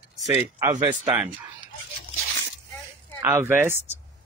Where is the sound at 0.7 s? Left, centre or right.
Right.